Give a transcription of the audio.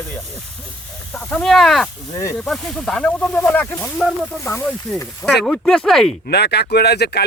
চাচা মিয়া, এবার কিন্তু ধানে ওজন দেবো না, ঝর্ণার মতো ধান হইছে। উইটনেস নাই। না কাকু, এটা হচ্ছে।